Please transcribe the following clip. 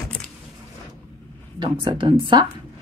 Donc, ça donne ça.